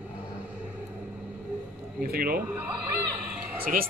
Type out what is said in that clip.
Anything at all? So this